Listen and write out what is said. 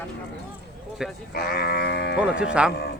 โคละ 13